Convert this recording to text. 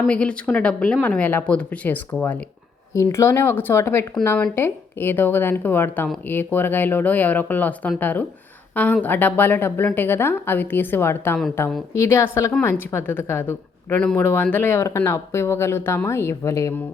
మిగిల్చుకున్న డబ్బుల్ని మనం ఎలా పొదుపు చేసుకోవాలి? ఇంట్లోనే ఒక చోట పెట్టుకున్నామంటే ఏదో ఒకదానికి వాడతాము. ఏ కూరగాయలోడో ఎవరో ఒకళ్ళు వస్తుంటారు, ఆ డబ్బాలో డబ్బులు ఉంటాయి కదా, అవి తీసి వాడుతూ ఉంటాము. ఇది అసలు మంచి పద్ధతి కాదు. 200-300 ఎవరికన్నా అప్పు ఇవ్వగలుగుతామా? ఇవ్వలేము.